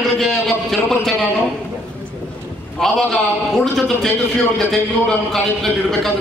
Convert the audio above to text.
ಎಲ್ಲ ಚಿರಪರಿಚಯ ನಾನು. ಆವಾಗ ಪೂರ್ಣಚಂದ್ರ ತೇಜಸ್ವಿ ಅವರ ಜೊತೆಯಲ್ಲೂ ನಾನು ಕಾಲೇಜಿನಲ್ಲಿ ಇರಬೇಕಾದ್ರೆ.